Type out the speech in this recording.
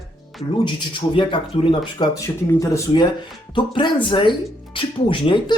ludzi czy człowieka, który na przykład się tym interesuje, to prędzej czy później też